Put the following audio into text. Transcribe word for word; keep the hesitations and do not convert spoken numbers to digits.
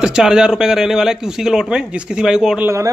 चार हजार रुपए का रहने वाला है क्यूसी के लॉट में। जिस किसी भाई को ऑर्डर लगाना है।